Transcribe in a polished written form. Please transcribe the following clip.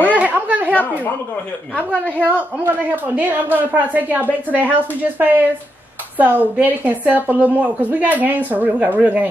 I'm going to help you. Mama going to help me. I'm going to help. And then I'm going to probably take you all back to that house we just passed, so Daddy can set up a little more, because we got games for real. We got real games.